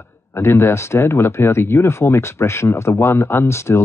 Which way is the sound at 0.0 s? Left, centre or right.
Left.